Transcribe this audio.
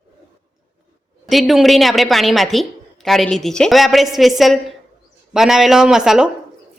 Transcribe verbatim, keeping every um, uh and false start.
બધી ડુંગળીને આપણે પાણીમાંથી કાઢી લીધી છે. હવે આપણે સ્પેશિયલ બનાવેલો મસાલો.